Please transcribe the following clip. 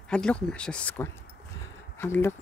Hadlok na siya sa kuan. Hadlok.